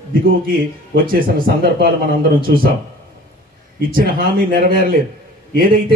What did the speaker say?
దిగువకి వచ్చేసిన సందర్భాలు మనందరం చూసాం. ఇచ్చిన హామీ నెరవేరలేదు. ఏదైతే